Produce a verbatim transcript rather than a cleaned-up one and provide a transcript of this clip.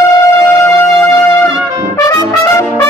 (no speech)